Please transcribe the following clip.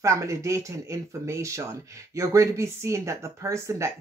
Family data and information. You're going to be seeing that the person that